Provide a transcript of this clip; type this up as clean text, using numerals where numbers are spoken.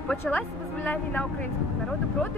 Почалась визвольна війна українського народу проти